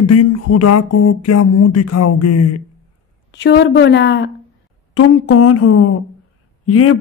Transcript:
दिन खुदा को क्या मुंह दिखाओगे? चोर बोला, तुम कौन हो? ये।